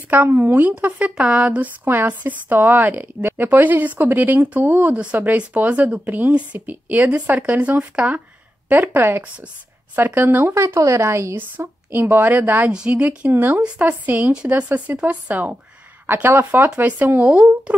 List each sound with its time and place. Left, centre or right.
0.1 s speech: right
11.3 s speech: right
12.7 s speech: centre